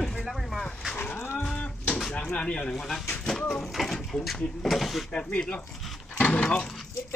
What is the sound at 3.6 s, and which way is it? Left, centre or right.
Speech, centre.